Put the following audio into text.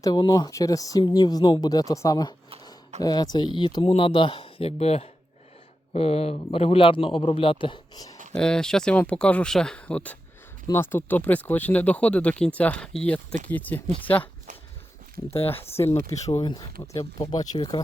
Воно через 7 днів знов буде то саме. І тому треба якби регулярно обробляти. Зараз я вам покажу ще. От у нас тут оприскувач не доходить до кінця, є такі ці місця, де сильно пішов він. От я побачив якраз.